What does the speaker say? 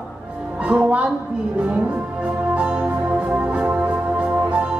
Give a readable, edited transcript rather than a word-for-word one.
Go on beating.